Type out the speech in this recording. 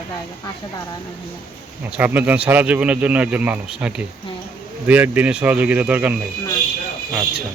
জায়গা পাশে দাঁড়ায় না ভাইয়া। আচ্ছা, আপনি চান সারা জীবনের জন্য একজন মানুষ নাকি? হ্যাঁ। দুই একদিনের সহযোগিতা দরকার নেই? না। আচ্ছা।